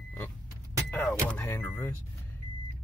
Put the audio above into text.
Oh, one hand reverse.